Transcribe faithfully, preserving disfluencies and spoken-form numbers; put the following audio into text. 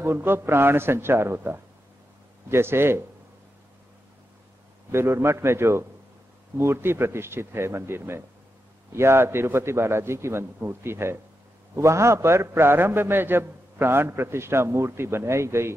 उनको प्राण संचार होता है। जैसे बेलूर मठ में जो मूर्ति प्रतिष्ठित है मंदिर में, या तिरुपति बालाजी की मूर्ति है, वहां पर प्रारंभ में जब प्राण प्रतिष्ठा मूर्ति बनाई गई।